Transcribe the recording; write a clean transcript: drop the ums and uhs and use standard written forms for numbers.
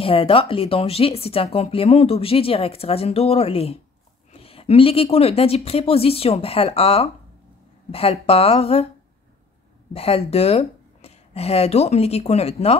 هذا les dangers, c'est un complément d'objet direct، غادي ندورو عليه. ملي كيكونوا عندنا des prépositions بحال à، بحال par، بحال de، هادو ملي كيكونوا عندنا.